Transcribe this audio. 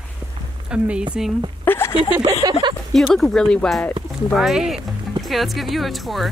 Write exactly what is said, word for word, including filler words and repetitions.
Amazing. You look really wet. I okay, let's give you a tour.